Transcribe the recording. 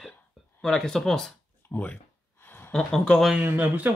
Voilà, qu'est-ce que t'en penses? Ouais. Encore un booster?